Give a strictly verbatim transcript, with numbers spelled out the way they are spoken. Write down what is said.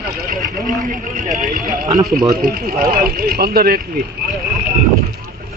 આનો શું ભાવ છે? પંદર એકવીસ.